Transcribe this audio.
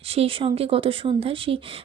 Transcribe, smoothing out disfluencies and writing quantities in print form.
সেই সঙ্গে গত সন্ধ্যায় সেই